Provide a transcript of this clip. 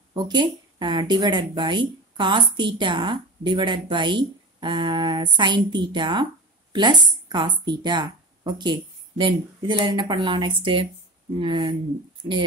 Okay, divided by cos theta divided by sin theta plus cos theta. Okay, then இதில் என்ன பண்ணலாம் next?